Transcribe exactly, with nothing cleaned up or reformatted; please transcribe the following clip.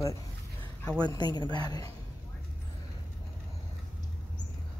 But I wasn't thinking about it.